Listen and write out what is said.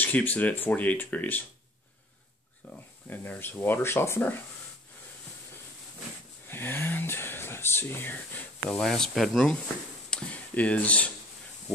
Keeps it at 48 degrees. So, and there's the water softener. And let's see here. The last bedroom is